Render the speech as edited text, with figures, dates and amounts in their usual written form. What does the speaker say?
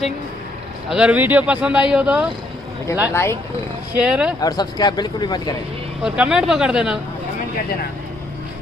अगर वीडियो पसंद आई हो तो लाइक, शेयर और सब्सक्राइब बिल्कुल भी मत करें और कमेंट तो कर देना। कमेंट कर देना।